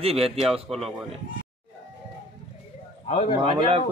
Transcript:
भेज दिया उसको लोगों ने। मामला।